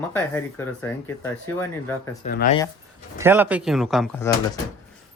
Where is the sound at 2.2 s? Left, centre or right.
Left.